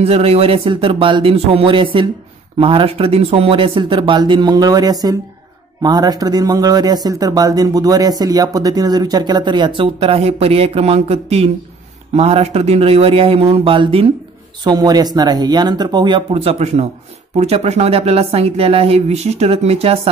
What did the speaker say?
जर रविवारी असेल तर बालदिन सोमवारी असेल, महाराष्ट्र दिन सोमवारी असेल तर बालदिन मंगळवारी असेल, महाराष्ट्र दिन मंगळवारी असेल तर बालदिन बुधवारी असेल. या पद्धतीने जर विचार केला तर याचं उत्तर आहे पर्याय क्रमांक 3, महाराष्ट्र दिन रविवारी आहे म्हणून बालदिन सोमवारी असणार आहे. यानंतर पाहूया पुढचा प्रश्न. पुढच्या प्रश्नामध्ये आपल्याला सांगितलेलं आहे विशिष्ट रकमेच्या